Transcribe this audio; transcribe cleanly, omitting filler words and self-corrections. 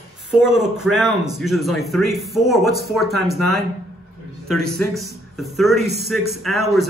Four little crowns. Usually there's only three. Four. What's 4 times 9? 36. The 36 hours.